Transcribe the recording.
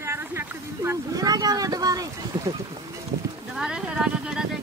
فیر آ گیا دوبارے۔ دوبارے فیر آ گیا گیڑا دے۔